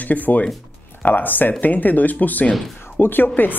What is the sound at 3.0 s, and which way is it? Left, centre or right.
Speech, left.